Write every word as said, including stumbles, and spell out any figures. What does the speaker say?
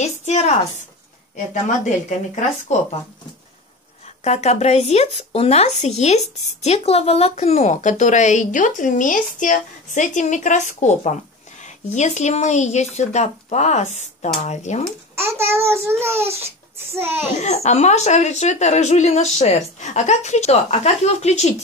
двести раз. Это моделька микроскопа. Как образец у нас есть стекловолокно, которое идет вместе с этим микроскопом. Если мы ее сюда поставим... Это рыжулина шерсть. А Маша говорит, что это рыжулина шерсть. А как включить? А как его включить?